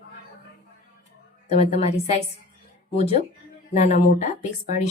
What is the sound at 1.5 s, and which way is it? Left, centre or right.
Speech, left.